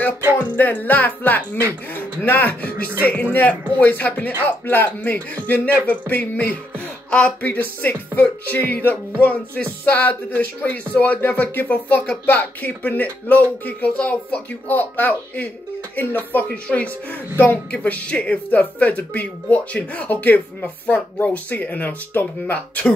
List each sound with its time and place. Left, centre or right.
0.6 s speech: left